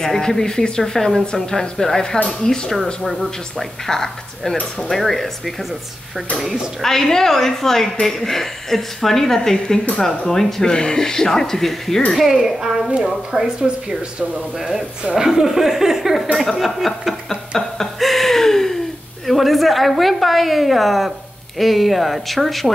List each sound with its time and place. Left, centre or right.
0.0 s a woman's voice: centre
2.7 s a woman's voice: centre
6.8 s a woman's voice: centre
12.5 s speech: centre
14.6 s speech: centre
16.5 s chuckle: centre
17.6 s a sound: centre
19.2 s a woman's voice: centre